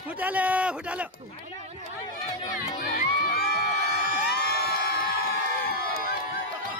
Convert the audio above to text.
फुटाल्यो फुटाल्यो।